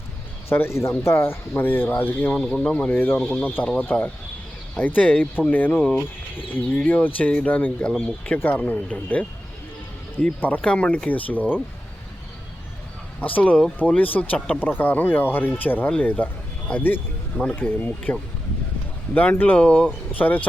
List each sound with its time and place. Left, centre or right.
0.4 s speech: left; by 2.9 s centre
2.9 s speech: left
10.4 s speech: centre
13.1 s speech: centre